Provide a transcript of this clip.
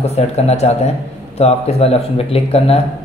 को सेट करना चाहते हैं तो आपको इस वाले ऑप्शन पे क्लिक करना है।